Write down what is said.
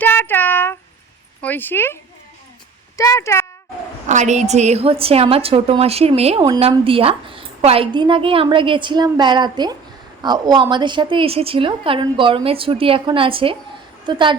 Tata Oishi, tata. আর এই যে হচ্ছে আমার ছোটো মাসির মেয়ে, ওর নাম দিয়া। কয়েকদিন আগেই আমরা গেছিলাম বেড়াতে, ও আমাদের সাথে এসেছিল, কারণ গরমের ছুটি এখন আছে, তো তার।